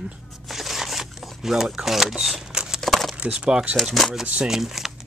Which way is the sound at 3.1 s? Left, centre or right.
Right.